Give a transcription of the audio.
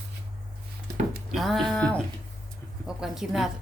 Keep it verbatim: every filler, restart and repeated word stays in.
อ้าว พบกันคลิปหน้า